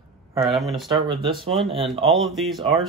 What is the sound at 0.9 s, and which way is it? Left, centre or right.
Speech, centre.